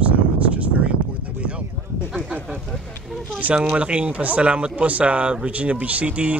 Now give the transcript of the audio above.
So it's just very important that we help. Isang malaking pasasalamat po sa Virginia Beach City.